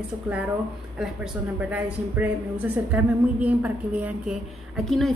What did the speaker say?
Eso claro a las personas, ¿verdad? Y siempre me gusta acercarme muy bien para que vean que aquí no hay